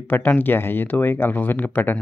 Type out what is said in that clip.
Pattern क्या है? ये तो एक अल्फ़ाबेट का पैटर्न।